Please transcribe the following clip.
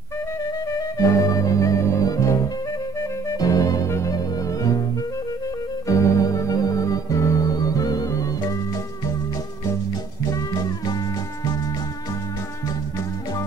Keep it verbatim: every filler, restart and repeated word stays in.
(no speech)